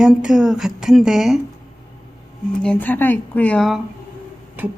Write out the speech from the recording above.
자이언트 같은데 얘는 살아있고요.